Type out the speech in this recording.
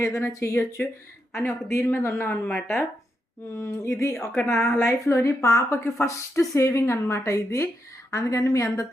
ఏదైనా చెయ్యొచ్చు అని ఒక దీని మీద ఉన్నాం అనమాట. ఇది ఒక నా లైఫ్లోని పాపకి ఫస్ట్ సేవింగ్ అనమాట ఇది. అందుకని మీ అందరితో.